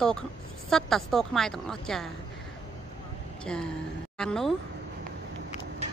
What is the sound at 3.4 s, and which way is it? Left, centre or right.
Speech, centre.